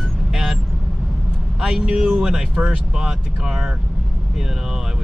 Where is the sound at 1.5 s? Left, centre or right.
Centre.